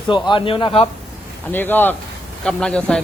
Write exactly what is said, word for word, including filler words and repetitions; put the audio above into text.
โซ All New นะครับ อันนี้ก็กำลังจะใส่